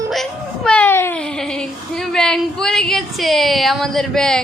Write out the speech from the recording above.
ব্যাং ব্যাং পড়ে গেছে আমাদের ব্যাং।